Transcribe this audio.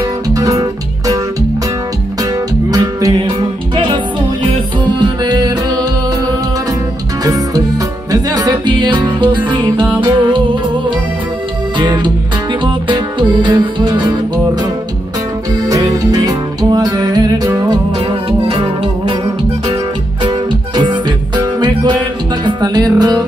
Me temo que lo suyo es un error. Estoy desde hace tiempo sin amor y el último que tuve fue un borrón en mi cuaderno. Usted me cuenta que hasta le robé.